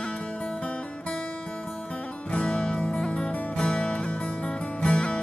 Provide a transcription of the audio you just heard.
(no speech)